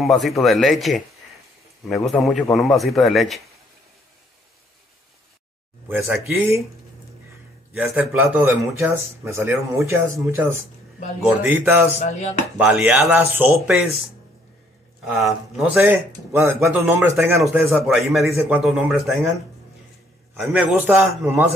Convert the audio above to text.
Un vasito de leche. Me gusta mucho con un vasito de leche. Pues aquí ya está el plato de muchas. Me salieron muchas, muchas gorditas, baleadas, sopes. No sé cuántos nombres tengan ustedes. Por allí me dicen cuántos nombres tengan. A mí me gusta nomás.